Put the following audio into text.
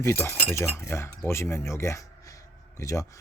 그죠? 예, 보시면 요게, 그죠?